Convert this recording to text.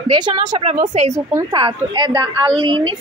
Deixa eu mostrar pra vocês o contato. É da Aline.